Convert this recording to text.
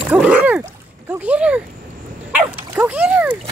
Go get her. Go get her. Go get her.